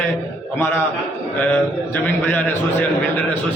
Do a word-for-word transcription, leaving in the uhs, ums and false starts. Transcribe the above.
અમારા અ, જમીન બજાર association, builder association.